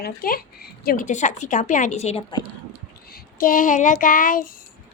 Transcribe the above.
Okey. Jom kita saksikan apa yang adik saya dapat. Okay, hello guys.